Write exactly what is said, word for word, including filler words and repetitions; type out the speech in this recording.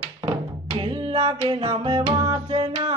කෙල්ලගේ නම වාසනා.